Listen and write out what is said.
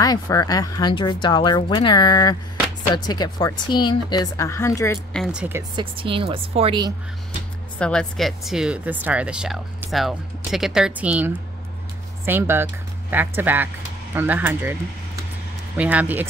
For a $100 winner. So ticket 14 is 100 and ticket 16 was 40. So let's get to the star of the show. So ticket 13, same book, back to back from the 100. We have the